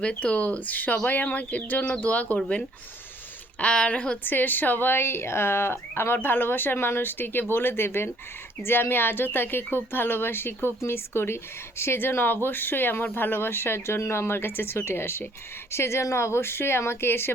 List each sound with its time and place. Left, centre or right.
0.0 s speech: left
3.6 s speech: left
4.2 s speech: left
15.7 s speech: left